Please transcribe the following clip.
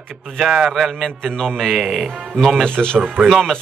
Que pues ya realmente no me sorprende. No me.